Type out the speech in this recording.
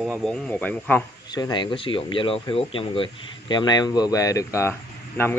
34 1710. Số điện thoại có sử dụng Zalo, Facebook nha mọi người. Thì hôm nay em vừa về được 5.